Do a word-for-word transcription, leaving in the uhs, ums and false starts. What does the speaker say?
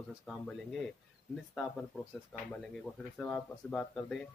Process काम में लेंगे, निस्तापन प्रोसेस काम में लेंगे। और फिर से आप से बात कर दें।